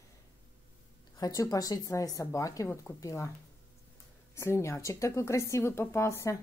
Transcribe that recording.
Хочу пошить своей собаке. Вот купила слюнявчик такой красивый попался.